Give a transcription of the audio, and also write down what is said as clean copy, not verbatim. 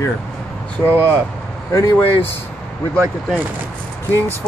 Here. So, anyways, we'd like to thank King's.